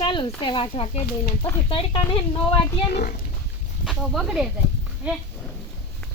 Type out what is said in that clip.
ચાલુ છે વાટવા કે દઈને, પછી તડકાને ન વાટીએ ને તો બગડે જાય હે.